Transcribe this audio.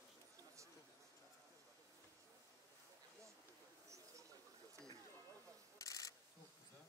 Çok güzel.